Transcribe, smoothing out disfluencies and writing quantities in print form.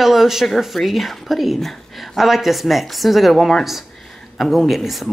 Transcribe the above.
Jell-O sugar-free pudding. I like this mix. As soon as I go to Walmart's, I'm going to get me some.